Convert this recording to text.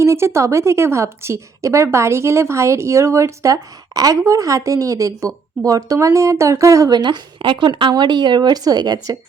কিনেছে তবে থেকে ভাবছি এবার বাড়ি গেলে ভাইয়ের ইয়ারবাডসটা একবার হাতে নিয়ে দেখব। বর্তমানে আর দরকার হবে না, এখন আমারই ইয়ারবাডস হয়ে গেছে।